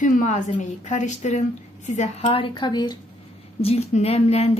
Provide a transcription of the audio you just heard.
Tüm malzemeyi karıştırın. Size harika bir cilt nemlendirici.